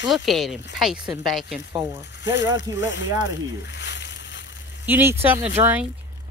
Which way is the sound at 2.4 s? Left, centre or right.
Left.